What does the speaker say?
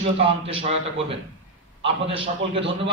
আনতে সহায়তা করবেন। আপনাদের সকলকে ধন্যবাদ।